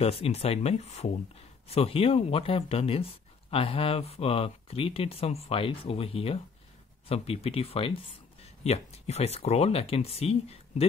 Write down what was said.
Inside my phone. So here what I have done is I have created some files over here, some PPT files. Yeah, if I scroll, I can see